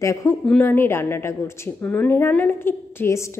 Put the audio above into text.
দেখো উনানে রান্নাটা করছি, উনুনে রান্না নাকি টেস্ট।